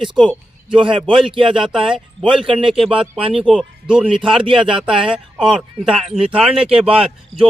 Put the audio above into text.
इसको जो है बॉईल किया जाता है। बॉईल करने के बाद पानी को दूर निथार दिया जाता है और निथारने के बाद जो